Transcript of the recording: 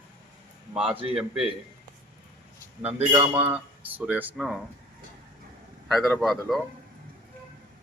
మాజీ ఎంపీ నందిగం సురేష్ను హైదరాబాదులో.